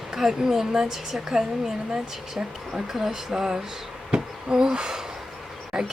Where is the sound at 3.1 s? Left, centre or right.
Right.